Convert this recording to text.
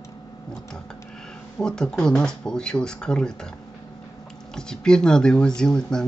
Вот так. Вот такое у нас получилось корыто. И теперь надо его сделать нам.